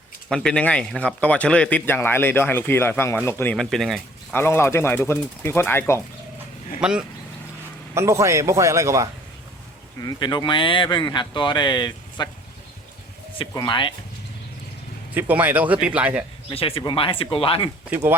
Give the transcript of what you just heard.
มันเป็นยังไงนะครับแต่ว่าเฉลยติดอย่างหลายเลยเดี๋ยวให้ลูกพี่เล่าให้ฟังว่านกตัวนี้มันเป็นยังไงเอาลองเล่าจังหน่อยดูเพิ่นเป็นคนอายกล่อง มันบ่ค่อยอะไรก็ว่า เป็นนกไม้เพิ่งหัดตัวได้สัก10กว่าไม้ 10กว่าไม้แต่ว่าคือติดหลายแท้ ไม่ใช่10กว่าไม้10กว่าวัน 10กว่า